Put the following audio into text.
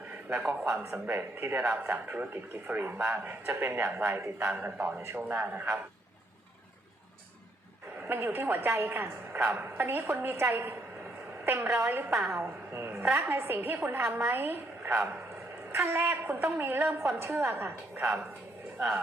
และก็ความสำเร็จที่ได้รับจากธุรกิจกิฟฟารีนบ้าง จะเป็นอย่างไรติดตามกันต่อในช่วงหน้านะครับ มันอยู่ที่หัวใจค่ะ ครับ ตอนนี้คุณมีใจเต็มร้อยหรือเปล่า อืม รักในสิ่งที่คุณทำไหม ครับ ขั้นแรกคุณต้องมีเริ่มความเชื่อค่ะ ครับ